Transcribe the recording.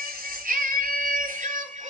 الشمس.